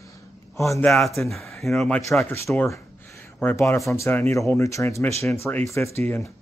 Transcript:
on that. And, you know, my tractor store where I bought it from said I need a whole new transmission for $850. And